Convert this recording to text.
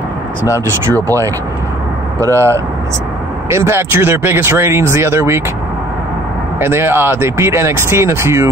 So now I just drew a blank. But Impact drew their biggest ratings the other week, and they beat NXT in a few.